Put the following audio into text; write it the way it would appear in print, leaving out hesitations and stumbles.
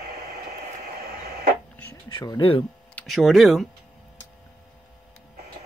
Sure do. Sure do.